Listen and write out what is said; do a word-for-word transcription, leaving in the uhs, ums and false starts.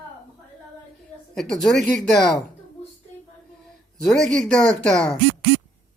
ভয় লাগার কি আছে? একটা জোরে কিক দাও। তো বুঝতেই পারবি না। জোরে কিক দাও একটা।